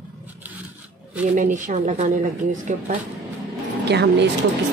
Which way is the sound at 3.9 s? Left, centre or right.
Right.